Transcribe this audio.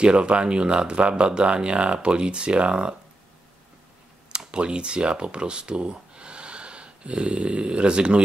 Skierowaniu na dwa badania policja po prostu rezygnuje.